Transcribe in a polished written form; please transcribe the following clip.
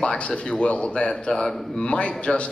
Box, if you will, that might just